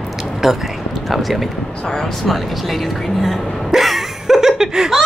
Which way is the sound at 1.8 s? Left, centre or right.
Centre.